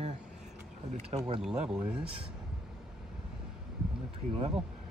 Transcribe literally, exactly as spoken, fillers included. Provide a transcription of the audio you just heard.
It's hard to tell where the level is. They're pretty level.